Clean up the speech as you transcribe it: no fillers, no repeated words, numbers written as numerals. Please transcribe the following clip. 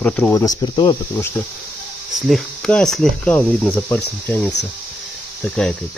Протру водно-спиртовой, потому что слегка-слегка, он видно, за пальцем тянется такая как.